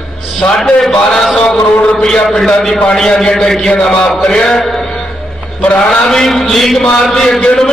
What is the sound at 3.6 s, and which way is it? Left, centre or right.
A man's voice, left.